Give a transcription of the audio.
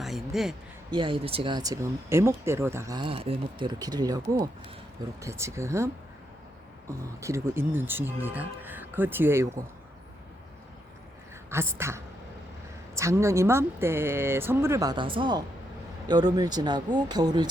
아이인데 이 아이도 제가 지금 외목대로다가 외목대로 기르려고 이렇게 지금 기르고 있는 중입니다. 그 뒤에 요거 아스타, 작년 이맘때 선물을 받아서 여름을 지나고 겨울을